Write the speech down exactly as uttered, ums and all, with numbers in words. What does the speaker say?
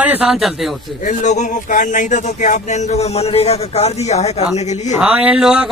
परेशान चलते हैं उससे। इन लोगों को कार्ड नहीं था तो क्या आपने इन लोगों को मनरेगा का कार्ड दिया है करने के लिए? हाँ, इन लोगों।